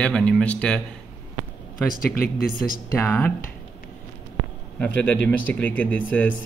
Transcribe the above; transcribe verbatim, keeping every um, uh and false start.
eleven, you must uh, first click this start. After that you must click this uh,